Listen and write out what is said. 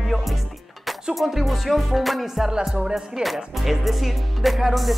Estilo. Su contribución fue humanizar las obras griegas, es decir, dejaron de